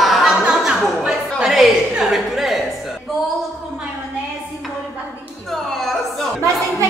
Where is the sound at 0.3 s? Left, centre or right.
Centre.